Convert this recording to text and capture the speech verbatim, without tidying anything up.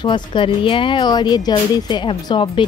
Wash कर लिया है और ये जल्दी से एब्जॉर्ब भी।